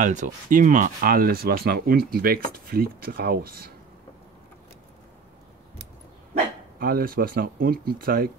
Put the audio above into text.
Also immer alles, was nach unten wächst, fliegt raus. Alles, was nach unten zeigt,